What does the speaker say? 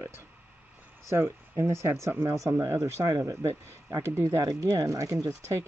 So, and this had something else on the other side of it, but I could do that again. I can just take